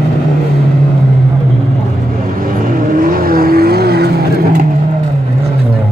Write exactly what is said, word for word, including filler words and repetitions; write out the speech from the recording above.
(no speech)